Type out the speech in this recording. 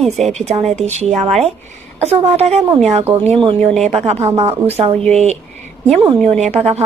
နေဆဲဖြစ်ကြောင်းလည်းသိရှိရပါတယ်။အဆိုပါတိုက်ခိုက်မှုများကိုမြင်းမူမြို့နယ်ပကဖမှဦးဆောင်၍မြင်းမူမြို့နယ်ပကဖ။